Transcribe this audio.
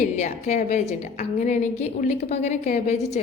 ഇല്ല, കാബേജ് ഉണ്ട്. അങ്ങനെയാണെങ്കിൽ ഉള്ളിക്ക് പകരം കാബേജ്.